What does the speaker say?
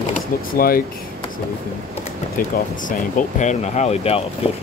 This looks like, so we can take off the same bolt pattern. I highly doubt a filter.